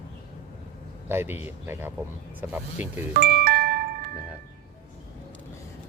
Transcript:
ได้ดีนะครับผมสำหรับกิ้งกือ นะฮะ